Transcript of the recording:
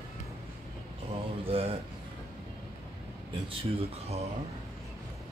All of that into the car.